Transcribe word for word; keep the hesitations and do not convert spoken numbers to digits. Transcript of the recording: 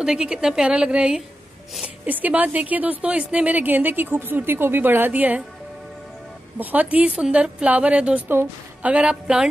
तो देखिए कितना प्यारा लग रहा है ये। इसके बाद देखिए दोस्तों, इसने मेरे गेंदे की खूबसूरती को भी बढ़ा दिया है। बहुत ही सुंदर फ्लावर है दोस्तों। अगर आप प्लांट।